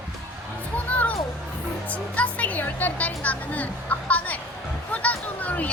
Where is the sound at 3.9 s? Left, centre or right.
Left.